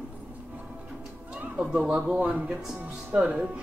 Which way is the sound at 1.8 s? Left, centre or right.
Centre.